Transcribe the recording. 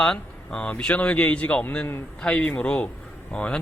미션 오일 게이지가 없는 타입이므로.